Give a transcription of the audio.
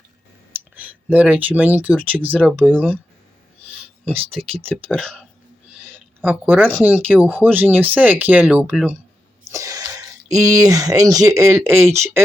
До речі, манікюрчик зробила. Ось такі тепер акуратненькі, ухожені, все як я люблю. І NGLH.